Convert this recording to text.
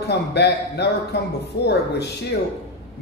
Come back, never come before it with shield.